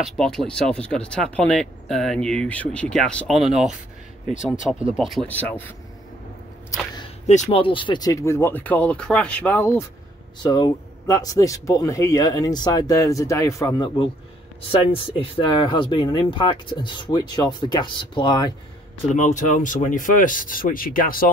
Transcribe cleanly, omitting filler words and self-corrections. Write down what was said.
Gas bottle itself has got a tap on it, and you switch your gas on and off. It's on top of the bottle itself. This model's fitted with what they call a crash valve. So that's this button here, and inside there there's a diaphragm that will sense if there has been an impact and switch off the gas supply to the motorhome. So when you first switch your gas on,